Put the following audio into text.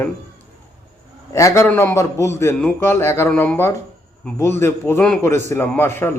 11 নম্বর বুল দিয়ে নুকাল 11 নম্বর বুল দিয়ে প্রজনন করেছিলাম। মার্শাল।